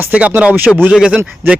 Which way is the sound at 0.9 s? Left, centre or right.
Centre.